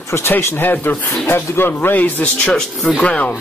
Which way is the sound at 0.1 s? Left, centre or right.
Left.